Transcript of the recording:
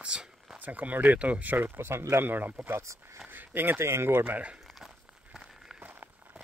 Sen kommer du dit och kör upp och sen lämnar du den på plats. Ingenting ingår mer.